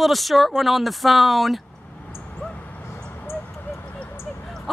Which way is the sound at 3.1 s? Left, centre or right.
Left.